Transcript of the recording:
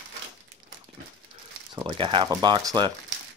So like a half a box left.